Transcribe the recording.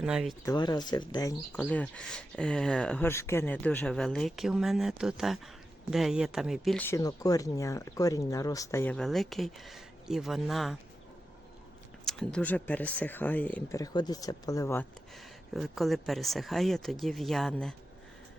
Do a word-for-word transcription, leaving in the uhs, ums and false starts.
Навіть два рази в день, коли е, горшки не дуже великі у мене тут, де є там і більші, але коріння, корінь наростає великий, і вона дуже пересихає, і приходиться поливати. Коли пересихає, тоді в'яне.